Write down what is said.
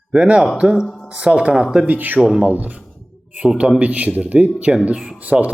Ve ne yaptı? Saltanatta bir kişi olmalıdır. Sultan bir kişidir deyip kendi saltanatını